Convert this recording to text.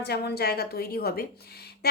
যেমন জায়গা তৈরি হবে।